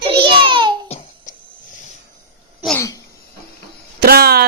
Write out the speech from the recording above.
त्र।